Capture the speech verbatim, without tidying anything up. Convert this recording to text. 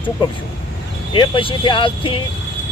ચૂકવશું. એ પછીથી આજથી.